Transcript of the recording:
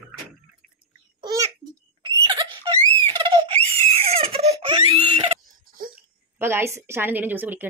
അപ്പോൾ ഗായ്സ്, ഷാനും എന്തെങ്കിലും ജ്യൂസ് കുടിക്കുക.